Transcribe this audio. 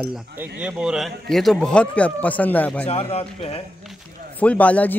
एक ये बोर है, ये तो बहुत पसंद आया भाई। 4 दांत पे है, फुल बालाजी।